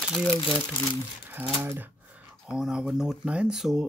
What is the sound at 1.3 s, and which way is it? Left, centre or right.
Speech, right.